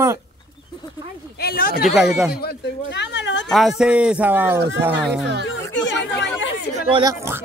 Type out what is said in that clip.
Aquí está, aquí está. Ah, sí, esa babosa. Hola.